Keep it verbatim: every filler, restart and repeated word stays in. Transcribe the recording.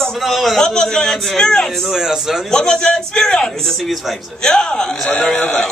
What was your experience? You know, yeah, son. What was your experience? You just see these vibes. Yeah. It's on the real vibe.